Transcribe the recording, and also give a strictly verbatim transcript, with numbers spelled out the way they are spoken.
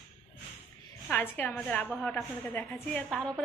আজকে আমাদের আবহাওয়াটা আপনাদেরকে দেখাচ্ছি। আর তার উপরে।